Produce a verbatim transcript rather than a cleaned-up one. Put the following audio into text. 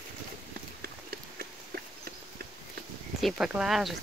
Типа глажу.